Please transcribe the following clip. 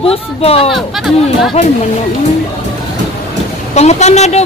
Bus ba? Mahal man na. Pangutan na daw.